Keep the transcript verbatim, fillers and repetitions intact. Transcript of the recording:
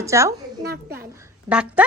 চাও? Doctor. Doctor.